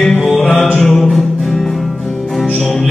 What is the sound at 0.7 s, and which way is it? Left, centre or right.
Music, centre.